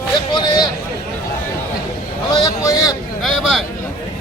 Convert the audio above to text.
101. Hello, 101 ભાઈ.